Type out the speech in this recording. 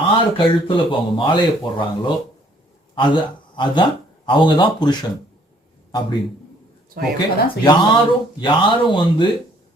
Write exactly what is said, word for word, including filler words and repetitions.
யார் கழுத்துல இப்ப அவங்க மாலையை போடுறாங்களோ அது அதுதான் அவங்க தான் புருஷன் அப்படின்னு. ஓகே, யாரும் யாரும் வந்து.